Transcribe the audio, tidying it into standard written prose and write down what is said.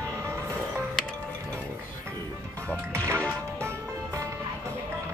That was really fucking good.